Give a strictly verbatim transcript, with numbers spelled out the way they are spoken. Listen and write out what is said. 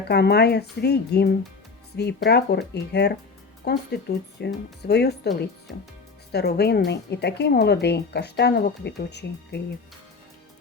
Яка має свій гімн, свій прапор і герб, конституцію, свою столицю, старовинний і такий молодий каштаново-квітучий Київ.